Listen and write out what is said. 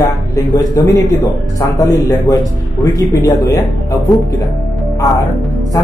ᱞᱮᱝᱜᱩᱭᱮᱡᱽ ᱠᱚᱢᱭᱩᱱᱤᱴᱤ ᱫᱚ Santali language Wikipedia ᱫᱚᱭ ᱟᱯᱨᱩᱵᱷ ᱠᱮᱫᱟ᱾ ᱟᱨ।